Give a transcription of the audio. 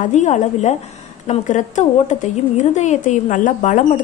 அதிக அளவில் நமக்கு இரத்த ஓட்டத்தையும் இருதயத்தையும் நல்லா பலப்படுத்த.